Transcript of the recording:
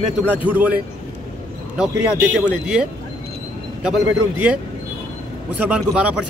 में तुमला झूठ बोले, नौकरियां देते बोले दिए, डबल बेडरूम दिए, मुसलमान को 12%